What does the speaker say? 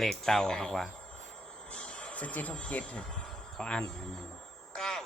เลขเต่าหากว่า 27 67 เขาอั้นให้มัน เก้า